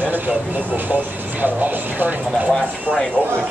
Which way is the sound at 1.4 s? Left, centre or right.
Right.